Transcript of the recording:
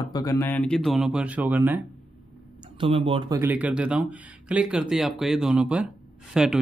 पर करना है, यानी कि दोनों पर शो करना है। तो मैं बॉट पर क्लिक कर देता हूँ। क्लिक करते ही आपका ये दोनों पर सेट हो।